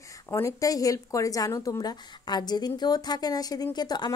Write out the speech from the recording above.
অনেকটাই হেল্প করে, জানো তোমরা। আর যেদিনকে ও থাকে না সেদিনকে তো।